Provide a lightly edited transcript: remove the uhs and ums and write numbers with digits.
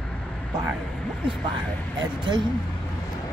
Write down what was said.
Fire. What is fire? Agitation?